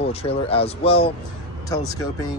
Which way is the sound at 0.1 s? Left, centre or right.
Centre.